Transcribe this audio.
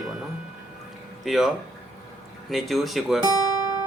ပေါ့နော်။ပြီးတော့နှစ်ကြိုးရှစ်ကွက်။